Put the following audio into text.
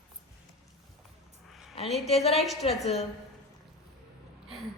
आणि ते जरा एक्स्ट्राच.